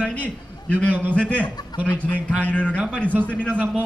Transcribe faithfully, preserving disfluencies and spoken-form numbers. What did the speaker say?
に夢を乗せて、このいちねんかんいろいろ頑張り、そして皆さんも。